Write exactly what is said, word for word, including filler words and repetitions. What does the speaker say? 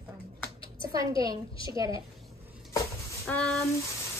It's a fun game. You should get it. Um,